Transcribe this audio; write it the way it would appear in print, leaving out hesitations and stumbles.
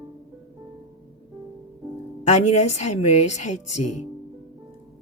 안일한 삶을 살지.